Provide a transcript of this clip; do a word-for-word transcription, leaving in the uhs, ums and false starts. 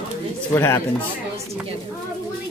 That's what happens.